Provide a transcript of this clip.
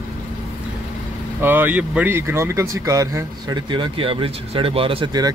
ये बड़ी इकोनॉमिकल सी कार है, 13.5 की एवरेज, 12.5 से 13।